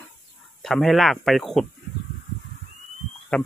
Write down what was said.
ทำให้รากไปขุด กำ